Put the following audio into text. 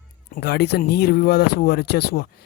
गाडीचं निर्विवाद असं वर्चस्व.